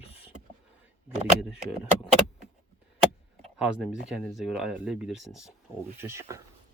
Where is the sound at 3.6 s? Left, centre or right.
Centre.